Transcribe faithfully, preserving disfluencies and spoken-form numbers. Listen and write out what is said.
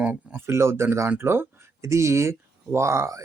Fill అవుద్దండి దాంట్లో. ఇది వా.